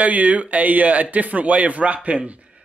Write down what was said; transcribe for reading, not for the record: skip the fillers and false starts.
Show you a different way of wrapping.